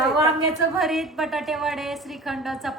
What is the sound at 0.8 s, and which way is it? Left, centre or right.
A woman's voice, centre.